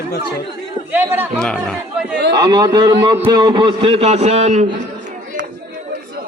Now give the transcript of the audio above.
না না। আমাদের মধ্যে উপস্থিত আছেন।